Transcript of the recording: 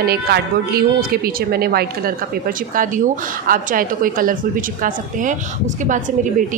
मैंने एक कार्डबोर्ड ली हूँ, उसके पीछे मैंने वाइट कलर का पेपर चिपका दी हूँ। आप चाहे तो कोई कलरफुल भी चिपका सकते हैं। उसके बाद से मेरी बेटी।